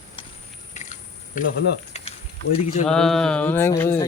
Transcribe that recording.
হলো হলো, ওইদিকে চল। হ্যাঁ, অনেক।